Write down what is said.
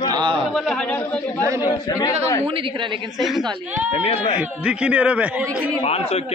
दीपिका का मुंह नहीं दिख रहा, लेकिन सही में काली है। दिख ही नहीं रहा। दिख नहीं। 500।